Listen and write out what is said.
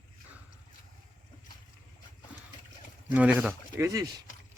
রেখে দাও। দেখেছিস?